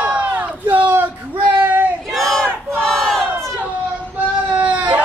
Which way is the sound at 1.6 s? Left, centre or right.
Right.